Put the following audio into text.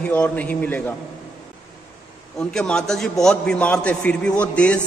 और नहीं मिलेगा। उनके माताजी बहुत बीमार थे, फिर भी वो देश।